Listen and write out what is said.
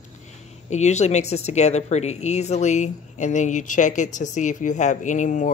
It usually mixes together pretty easily, and then you check it to see if you have any more.